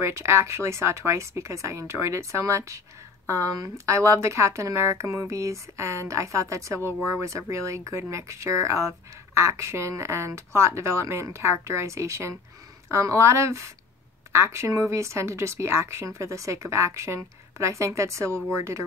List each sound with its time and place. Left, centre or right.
0.0 s speech: right